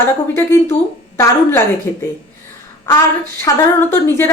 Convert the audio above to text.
বাঁধাকপিটা কিন্তু দারুণ লাগে খেতে। আর সাধারণত নিজেরা